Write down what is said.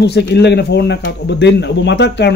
මිනිස්සෙක් ඉල්ලගෙන ෆෝන් එකක් ආවත් ඔබ දෙන්න. ඔබ මතක් කරන්න.